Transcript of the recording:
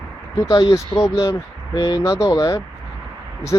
Tutaj jest problem na dole ze